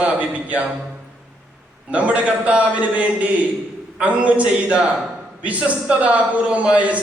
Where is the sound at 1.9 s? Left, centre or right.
Right.